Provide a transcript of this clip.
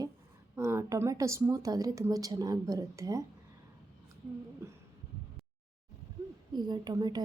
Tomato smooth ಆದರೆ ತುಂಬ ಚೆನ್ನಾಗಿ ಬರುತ್ತೆ. ಈಗ ಟೊಮೆಟೊ.